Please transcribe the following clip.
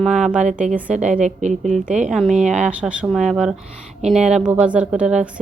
মা বাড়িতে গেছে ডাইরেক্ট পিলপিলতে। আমি আসার সময় আবার ইনায়ের আব্বু বাজার করে রাখছে।